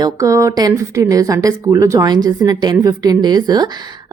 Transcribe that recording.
ఒక 10-15 డేస్, అంటే స్కూల్లో జాయిన్ చేసిన 10-15 డేస్.